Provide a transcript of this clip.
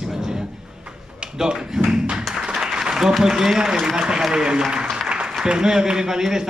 Gea. Dopo Gea è arrivata Valeria. Per noi avere Valeria è